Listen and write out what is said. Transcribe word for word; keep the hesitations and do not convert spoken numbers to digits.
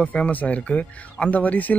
Famous ஆயிருக்கு. அந்த வரிசையில்.